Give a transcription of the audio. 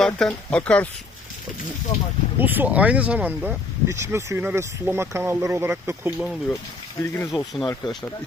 Zaten akarsu. Bu su aynı zamanda içme suyuna ve sulama kanalları olarak da kullanılıyor. Bilginiz olsun arkadaşlar.